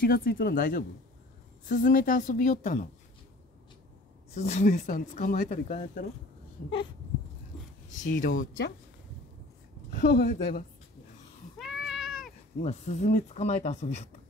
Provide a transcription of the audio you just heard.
血がついとるの大丈夫？スズメと遊びよったの。スズメさん捕まえたらいかんやったろ。シロちゃん。おはようございます。今スズメ捕まえて遊びよった。